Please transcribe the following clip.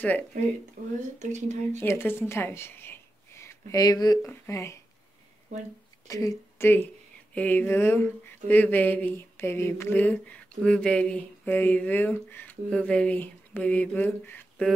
Wait, what was it? 13 times? Yeah, 13 times. Okay. Baby blue. Okay. 1, 2, 3. Baby blue, blue baby, baby blue, blue baby, baby blue, blue baby, baby blue, blue.